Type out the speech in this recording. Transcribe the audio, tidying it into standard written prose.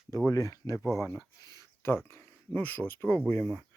Доволі непогано. Так, ну що, спробуємо.